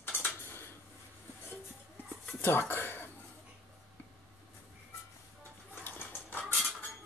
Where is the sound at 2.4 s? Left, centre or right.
Left.